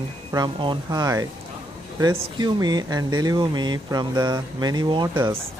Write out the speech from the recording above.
from on high. Rescue me and deliver me from the many waters.